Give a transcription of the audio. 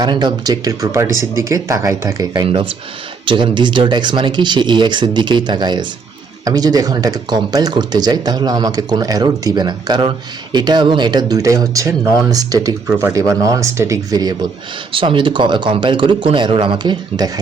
Current অবজেক্টের প্রপার্টিসের দিকে তাকায় থাকে, কাইন্ড অফ। যেখানে this dot x মানে কি, সে এই এক্সের দিকেই তাকায় আছে। আমি যদি এখন এটাকে কম্পাইল করতে যাই, তাহলে আমাকে কোনো এরর দিবে না, কারণ এটা এবং এটা দুইটাই হচ্ছে নন স্ট্যাটিক প্রপার্টি বা নন static variable. So আমি যদি কম্পাইল করি, কোনো এরর আমাকে দেখায়।